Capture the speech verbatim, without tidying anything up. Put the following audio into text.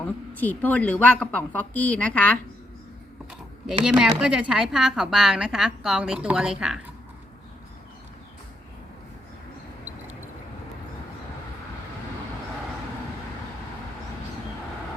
ฉีดพ่นหรือว่ากระป๋องฟอกกี้นะคะ เดี๋ยวเยแมวก็จะใช้ผ้าขาวบางนะคะ กองในตัวเลยค่ะ